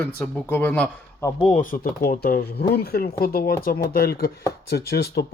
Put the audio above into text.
Це Буковина, або ось такого теж Грунхельм ходова ця моделька. Це чисто.